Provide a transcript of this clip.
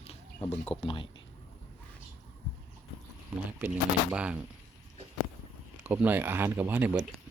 มาเบิ่งกบน้อย น้อยเป็นยังไงบ้าง กบน้อยอาหารก็บ่ทันได้เบิด